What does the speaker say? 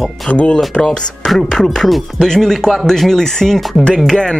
Regula, props, pru, pru, pru. 2004, 2005, The Gun.